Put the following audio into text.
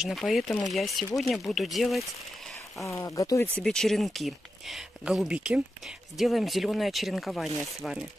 Поэтому я сегодня буду делать, готовить себе черенки голубики. Сделаем зеленое черенкование с вами.